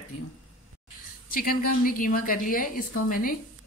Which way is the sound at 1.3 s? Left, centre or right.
Left.